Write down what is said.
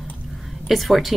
is 14.